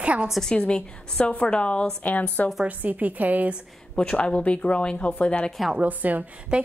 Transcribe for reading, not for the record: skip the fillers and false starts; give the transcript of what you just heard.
Accounts, excuse me, Soffer Dolls and Soffer CPKs, which I will be growing hopefully that account real soon. Thank